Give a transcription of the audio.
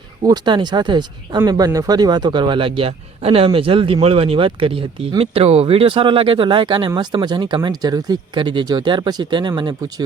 ઉઠતાની સાથે જ અમે બંને ફરી વાતો કરવા લાગ્યા અને અમે જલ્દી મળવાની વાત કરી હતી. મિત્રો, વિડીયો સારો લાગે તો લાઈક અને મસ્ત મજાની કમેન્ટ જરૂરથી કરી દેજો. ત્યાર પછી તેને મને પૂછ્યું.